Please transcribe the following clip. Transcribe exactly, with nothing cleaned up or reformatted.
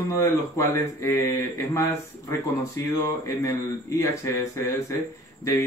Uno de los cuales eh, es más reconocido en el I H S S debido